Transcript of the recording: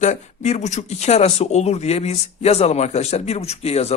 1,5-2 arası olur diye biz yazalım arkadaşlar. 1,5 diye yazalım.